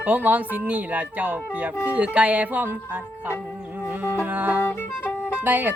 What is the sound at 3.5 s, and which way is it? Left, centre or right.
Music, right.